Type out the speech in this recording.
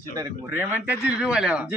प्रेम आणि त्या जिलबीवाल्याला.